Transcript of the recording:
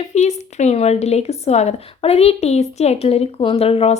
ഷെഫീസ് dream വേൾഡിലേക്ക് സ്വാഗതം. വളരെ ടേസ്റ്റി ആയിട്ടുള്ളൊരു കൂന്തൽ റോസ്റ്റ്.